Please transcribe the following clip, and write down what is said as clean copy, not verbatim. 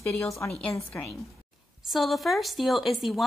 Videos on the end screen. So the first deal is the